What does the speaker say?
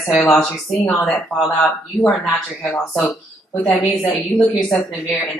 Hair loss, you're seeing all that fall out. You are not your hair loss. So what that means is that you look yourself in the mirror and